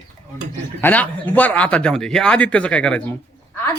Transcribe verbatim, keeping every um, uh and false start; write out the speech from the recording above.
आणि आ- बरं, आता जाऊ दे, हे आदित्यचं काय करायचं मग?